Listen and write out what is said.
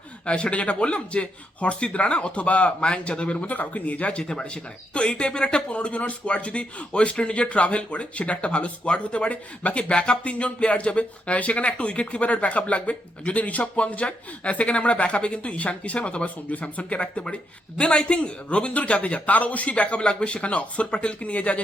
সেটা যেটা বললাম যে হর্ষিত রানা অথবা মায়াঙ্ক যাদবের মতো কাউকে নিয়ে যাওয়া যেতে পারে সেখানে। তো এই টাইপের একটা 15 জনের স্কোয়াড যদি ওয়েস্ট ইন্ডিজে ট্রাভেল করে, সেটা একটা ভালো স্কোয়াড হতে পারে। বাকি ব্যাকআপ তিনজন প্লেয়ার যাবে, সেখানে একটা উইকেট কিপারের ব্যাকআপ লাগবে। যদি ঋষভ পন্থ যায়, সেখানে আমরা ব্যাকআপে কিন্তু ঈশান কিষান অথবা সঞ্জু স্যামসনকে রাখতে পারি। দেন I think Rabindra Jadeja, তার অবশ্যই ব্যাকআপ লাগবে, সেখানে অক্ষর প্যাটেলকে নিয়ে যাওয়া।